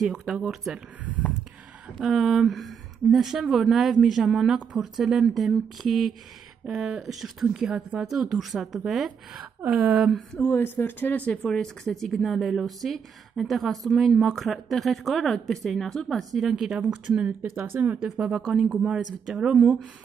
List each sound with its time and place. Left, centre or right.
0.0 s speech: centre
2.0 s speech: centre
10.5 s speech: left; by 16.7 s centre
16.7 s speech: right
18.6 s speech: centre